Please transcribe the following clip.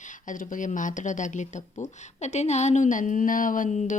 ಅದ್ರ ಬಗ್ಗೆ ಮಾತಾಡೋದಾಗಲಿ ತಪ್ಪು. ಮತ್ತು ನಾನು ನನ್ನ ಒಂದು.